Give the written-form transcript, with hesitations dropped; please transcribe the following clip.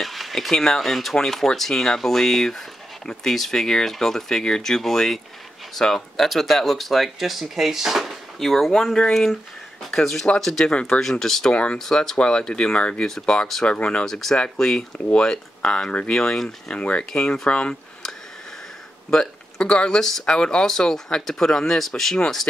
It came out in 2014, I believe, with these figures, Build-A-Figure, Jubilee. So that's what that looks like, just in case you were wondering, because there's lots of different versions of Storm, so that's why I like to do my reviews of the box, so everyone knows exactly what I'm reviewing and where it came from. But regardless, I would also like to put on this, but she won't stay.